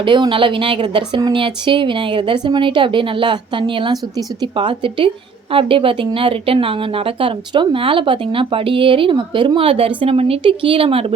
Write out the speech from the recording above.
அப்படியே நல்லா விநாயகரை தரிசனம் பண்ணியாச்சு. விநாயகரை தரிசனம் பண்ணிவிட்டு அப்படியே நல்லா தண்ணியெல்லாம் சுற்றி சுற்றி பார்த்துட்டு அப்படியே பார்த்திங்கன்னா ரிட்டன் நாங்கள் நடக்க ஆரம்பிச்சிட்டோம். மேலே பார்த்திங்கன்னா படி ஏறி நம்ம பெருமாளை தரிசனம் பண்ணிவிட்டு கீழே மறுபடியும்.